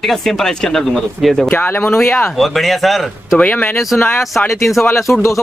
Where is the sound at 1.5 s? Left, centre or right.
Left.